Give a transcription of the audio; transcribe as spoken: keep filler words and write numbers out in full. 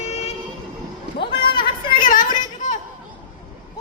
먹으려면 확실하게 마무리해주고.